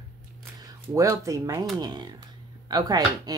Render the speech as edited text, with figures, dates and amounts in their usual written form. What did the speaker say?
Wealthy man. Okay,